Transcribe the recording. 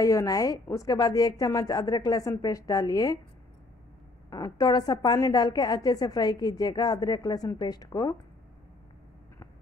होना है। उसके बाद 1 चम्मच अदरक लहसुन पेस्ट डालिए। थोड़ा सा पानी डाल के अच्छे से फ्राई कीजिएगा अदरक लहसुन पेस्ट को।